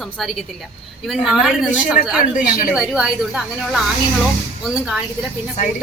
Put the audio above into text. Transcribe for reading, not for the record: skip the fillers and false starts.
സംസാരിക്കത്തില്ല. ഇവൻ മാറി നിന്ന് വരുവായതുകൊണ്ട് അങ്ങനെയുള്ള ആംഗ്യങ്ങളോ ഒന്നും കാണിക്കത്തില്ല. പിന്നെ.